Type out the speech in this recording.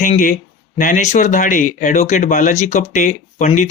Thenge, Dnyaneshwar Dhade, advocate Balaji Kapte, Pandit.